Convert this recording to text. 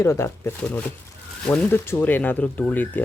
ಇರೋದು ಹಾಕಬೇಕು ನೋಡಿ. ಒಂದು ಚೂರು ಏನಾದರೂ ಧೂಳಿದೆಯಾ?